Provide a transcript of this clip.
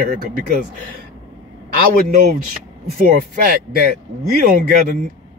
America, because I would know for a fact that we don't got